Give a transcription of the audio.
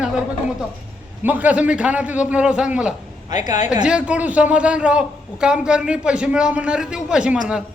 हजार रुपये कमवतो, मग कसं मी खाणार ते झोपणार आहो, सांग मला. ऐका ऐका. जे कडू समाधान राव, काम करणे, पैसे मिळाव म्हणणारे ते उपाशी मारणार.